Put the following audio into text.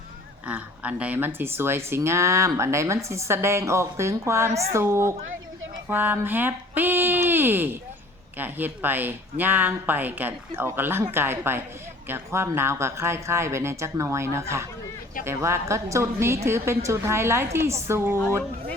อันใดมันสิสวยสิงาม อันใดมันสิแสดงออกถึงความสุข ความแฮปปี้ กะเฮ็ดไปย่างไปกะออกกำลังกายไปกะความหนาวกะคลายๆไปแหน่จักหน่อยเนาะค่ะ แต่ว่าก็จุดนี้ถือเป็นจุดไฮไลท์ที่สุด